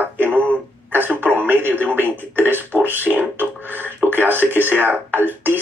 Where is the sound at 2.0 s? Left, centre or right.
Right.